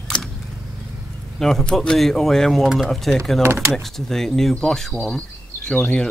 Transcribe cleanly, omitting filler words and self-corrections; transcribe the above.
Now if I put the OEM one that I've taken off next to the new Bosch one, shown here.